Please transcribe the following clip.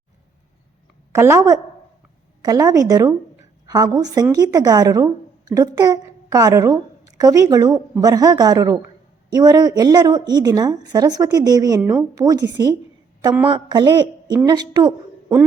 ಕಲಾವಿದರು ಹಾಗೂ ಸಂಗೀತಗಾರರು, ನೃತ್ಯಕಾರರು, ಕವಿಗಳು, ಬರಹಗಾರರು ಇವರು ಎಲ್ಲರೂ ಈ ದಿನ ಸರಸ್ವತಿ ದೇವಿಯನ್ನು ಪೂಜಿಸಿ ತಮ್ಮ ಕಲೆ ಇನ್ನಷ್ಟು.